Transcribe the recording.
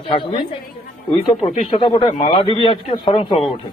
থাকবি, তুই তো প্রতিষ্ঠাতা বটে, মালা দিবি আজকে স্মরণ সভা বটে।